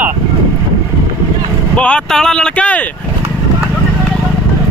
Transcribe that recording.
बहुत तगड़ा लड़का है।